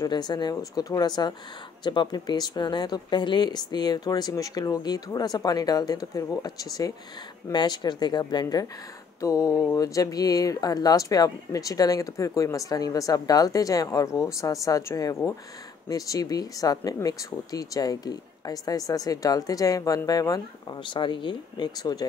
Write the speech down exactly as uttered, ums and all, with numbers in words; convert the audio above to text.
जो लहसुन है उसको थोड़ा सा जब आपने पेस्ट बनाना है तो पहले इसलिए थोड़ी सी मुश्किल होगी, थोड़ा सा पानी डाल दें तो फिर वो अच्छे से मैश कर देगा ब्लेंडर। तो जब ये लास्ट पे आप मिर्ची डालेंगे तो फिर कोई मसला नहीं, बस आप डालते जाएं और वो साथ साथ जो है वो मिर्ची भी साथ में मिक्स होती जाएगी। आहिस्ता आहिस्ता से डालते जाएं one by one और सारी ये मिक्स हो जाएगी।